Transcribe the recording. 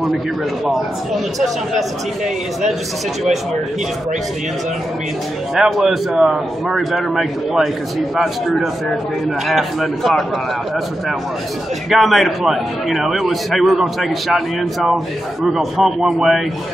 Him to get rid of the ball. On the touchdown pass to TK, is that just a situation where he just breaks the end zone from being? That was Murray better make the play because he about screwed up there at the end of the half and letting the clock run out. That's what that was. The guy made a play. You know, it was, hey, we were going to take a shot in the end zone. We were going to pump one way.